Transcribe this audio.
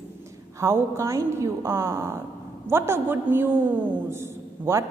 How kind you are. What a good news. What